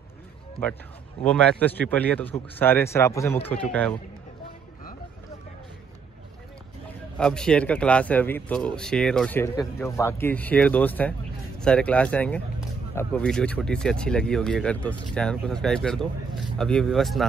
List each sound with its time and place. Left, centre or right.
1.2 s a man's voice: centre
7.2 s speech: centre